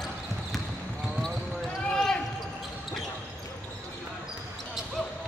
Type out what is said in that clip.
All the way, all the way.